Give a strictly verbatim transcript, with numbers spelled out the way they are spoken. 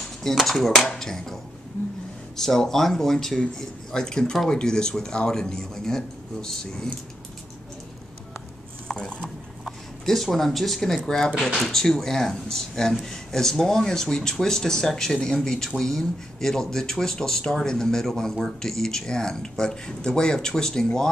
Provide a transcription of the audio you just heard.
into a rectangle. Mm-hmm. So I'm going to, I can probably do this without annealing it. We'll see. But this one, I'm just gonna grab it at the two ends, and as long as we twist a section in between, it'll the twist will start in the middle and work to each end. But the way of twisting